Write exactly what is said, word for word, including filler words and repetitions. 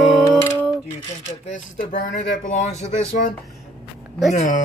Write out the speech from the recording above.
Do you think that this is the burner that belongs to this one? No.